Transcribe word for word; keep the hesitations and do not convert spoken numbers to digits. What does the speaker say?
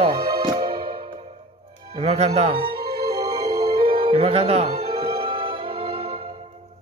有没有看到？有没有看到？